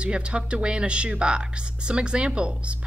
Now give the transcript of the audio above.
You have tucked away in a shoebox. Some examples.